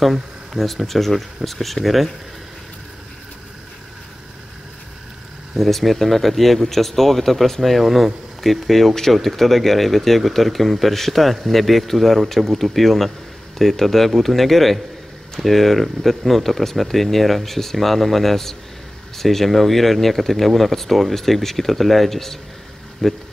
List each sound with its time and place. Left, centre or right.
0.0 s speech: centre
5.6 s speech: centre